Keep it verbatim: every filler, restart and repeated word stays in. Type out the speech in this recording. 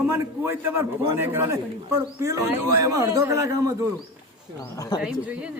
અમને કોઈ તમારે ફોન એ કરે, પણ પેલું જુઓ, એમાં અડધો કલાક આમાં જોયું. ટાઈમ જોઈએ ને.